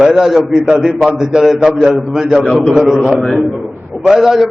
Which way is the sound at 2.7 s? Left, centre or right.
Centre.